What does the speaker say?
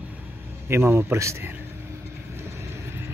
Imamo prsten.